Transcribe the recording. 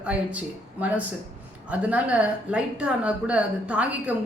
ஆயிடுச்சு மனசு. அதனால லைட்டானா கூட அதை தாங்கிக்க.